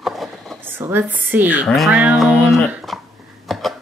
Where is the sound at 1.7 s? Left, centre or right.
Centre.